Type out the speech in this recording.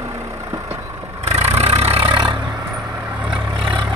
(no speech)